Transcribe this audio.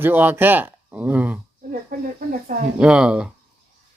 สิออกแท้ เพิ่นอยากใส่ เออ